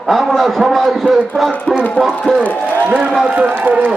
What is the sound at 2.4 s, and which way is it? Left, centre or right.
Speech, left.